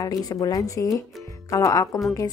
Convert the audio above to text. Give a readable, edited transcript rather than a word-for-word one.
Kali sebulan sih. Kalau aku mungkin.